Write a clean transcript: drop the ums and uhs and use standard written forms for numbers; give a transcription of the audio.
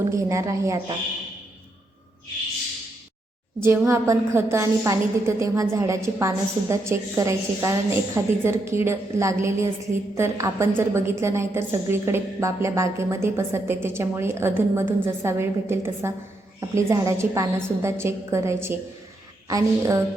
घेणार आहे आता. जेव्हा आपण खतं आणि पाणी देतो तेव्हा झाडाची पानंसुद्धा चेक करायची, कारण एखादी जर कीड लागलेली असली तर आपण जर बघितलं नाही तर सगळीकडे आपल्या बागेमध्ये पसरते. त्याच्यामुळे अधूनमधून जसा वेळ भेटेल तसा आपली झाडाची पानंसुद्धा चेक करायची. आणि.